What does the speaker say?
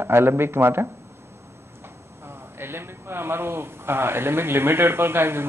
એલેમ્બિક માટે? એલેમ્બિકમાં અમારું એલેમ્બિક લિમિટેડ પર કાંઈ.